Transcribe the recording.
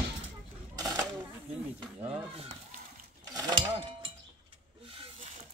Bilmeyeceğim ya. Ya.